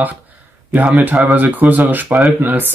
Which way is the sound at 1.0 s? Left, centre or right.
Right.